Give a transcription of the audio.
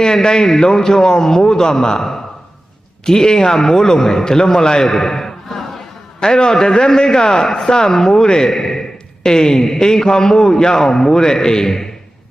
အတိုင်းလုံခြုံအောင်မိုးသွားမှဒီအိမ်ဟာမိုးလုံမယ်ဒီလိုမလားရုပ်ကလေး။အဲ့တော့တစက်မိတ်ကစမိုးတဲ့အိမ်အိမ်ခေါင်မိုးရအောင်မိုးတဲ့အိမ်။